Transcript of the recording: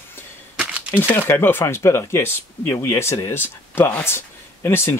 And you think, okay, metal frame's better. Yes, yeah, well, yes it is. But in this